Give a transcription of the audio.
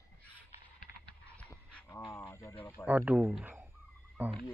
Ah, itu ada apa? Aduh.